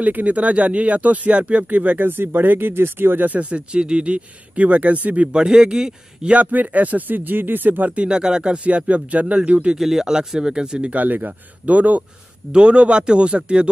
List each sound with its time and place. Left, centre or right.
0.0 s speech: right
2.0 s speech: right
2.7 s speech: right
3.3 s speech: right
5.3 s speech: right
6.3 s a man's voice: right
7.9 s speech: right
8.6 s speech: right
9.8 s speech: centre
10.9 s speech: right
12.5 s speech: right